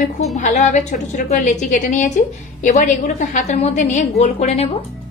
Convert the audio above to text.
আমি খুব ভালোভাবে ছোট ছোট করে লেচি কেটে নিয়েছি। এবার এগুলোকে হাতের মধ্যে নিয়ে গোল করে নেব।